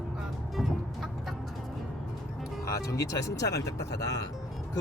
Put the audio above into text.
뭔가 딱딱하죠. 아, 전기차의 승차감이 딱딱하다.